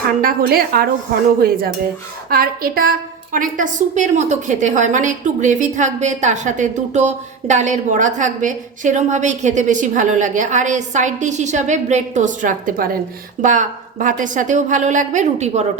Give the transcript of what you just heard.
ঠান্ডা হলে আরও ঘন হয়ে যাবে। আর এটা অনেকটা স্যুপের মতো খেতে হয়, মানে একটু গ্রেভি থাকবে, তার সাথে দুটো ডালের বড়া থাকবে, সেরমভাবেই খেতে বেশি ভালো লাগে। আর এর সাইড ডিশ হিসাবে ব্রেড টোস্ট রাখতে পারেন, বা ভাতের সাথেও ভালো লাগবে, রুটি পরোটা।